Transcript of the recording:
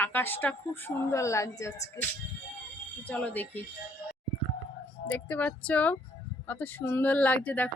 আকাশটা খুব সুন্দর লাগছে আজকে। চলো দেখি, দেখতে পাচ্ছ কত সুন্দর লাগছে দেখো।